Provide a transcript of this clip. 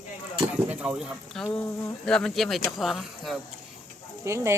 แม่เฒ่าอยู่ครับ โอ้ เรือมันเจ็บให้เจ้าของ ครับ เพียงใด